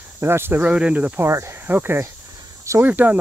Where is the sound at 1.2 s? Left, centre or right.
Right.